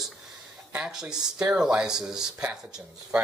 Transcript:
Actually sterilizes pathogens,